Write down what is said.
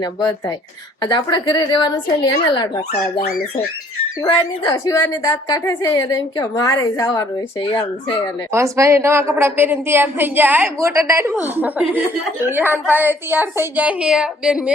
બધાય. આજે આપણે ઘરે રહેવાનું છે ને એને લાડવા ખાવા જવાનું છે. શિવાની તો શિવાની દાંત કાઢે છે, એને એમ કે મારે જવાનું છે એમ છે. અને બસ ભાઈ નવા કપડા પહેરીને તૈયાર થઈ ગયા. આય બોટ અડાડમાં. રિહાન ભાઈ તૈયાર થઈ જાય છે બેન.